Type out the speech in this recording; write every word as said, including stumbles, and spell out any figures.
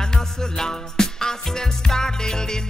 Not so long. I sell Star Daily.